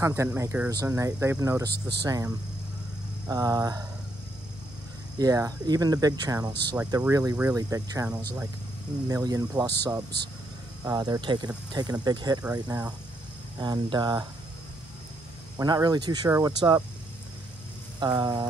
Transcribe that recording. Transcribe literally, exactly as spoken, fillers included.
Content makers, and they, they've noticed the same. Uh, yeah, even the big channels, like the really, really big channels, like million plus subs, uh, they're taking a, taking a big hit right now. And uh, we're not really too sure what's up. Uh,